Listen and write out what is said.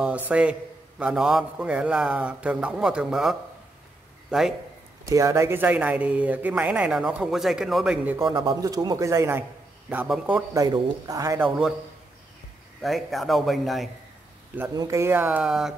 C và nó on, có nghĩa là thường đóng và thường mở. Đấy, thì ở đây cái dây này thì cái máy này là nó không có dây kết nối bình, thì con là bấm cho chú một cái dây này, đã bấm cốt đầy đủ cả hai đầu luôn. Đấy, cả đầu bình này lẫn cái.